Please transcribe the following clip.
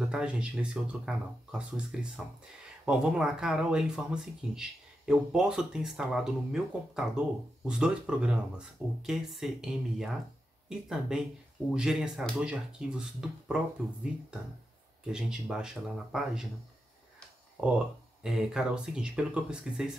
Tá, gente? Nesse outro canal, com a sua inscrição. Bom, vamos lá. A Carol, ela informa o seguinte: eu posso ter instalado no meu computador os dois programas, o QCMA e também o gerenciador de arquivos do próprio Vita, que a gente baixa lá na página. Ó, Carol, é o seguinte, pelo que eu pesquisei,